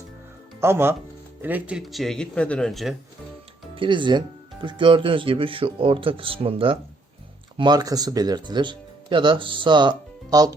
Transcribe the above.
Ama elektrikçiye gitmeden önce prizin bu gördüğünüz gibi şu orta kısmında markası belirtilir ya da sağ alt.